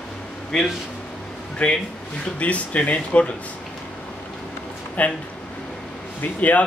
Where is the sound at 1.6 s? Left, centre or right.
Left.